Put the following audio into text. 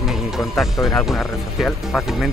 Mi contacto en alguna red social fácilmente.